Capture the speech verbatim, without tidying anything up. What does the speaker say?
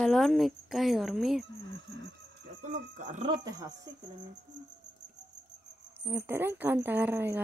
Al horno y casi dormir. Uh-huh. Yo con los garrotes así que le metí. A usted le encanta agarrar el